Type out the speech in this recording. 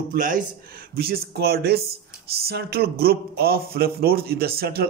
Lies, which is called as central group of lymph nodes in the central.